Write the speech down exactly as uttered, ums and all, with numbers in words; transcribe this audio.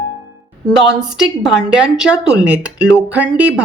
Nonstick भांड्यांच्या तुलनेत लोखंडी.